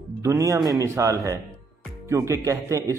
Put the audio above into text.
दुनिया में मिसाल है, क्योंकि कहते हैं इस।